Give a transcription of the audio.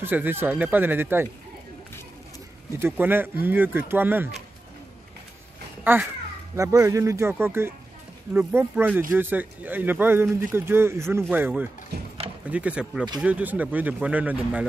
Toutes ces histoires. Il n'est pas dans les détails. Il te connaît mieux que toi-même. Ah, la parole de Dieu nous dit encore que le bon plan de Dieu, c'est... La parole de Dieu nous dit que Dieu veut nous voir heureux. On dit que c'est pour le projet de Dieu sont des projets de bonheur, non de malheur.